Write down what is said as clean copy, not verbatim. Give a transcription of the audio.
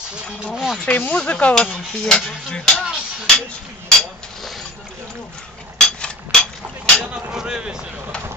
О, ще й музика у вас є. Я на прориві, Серега.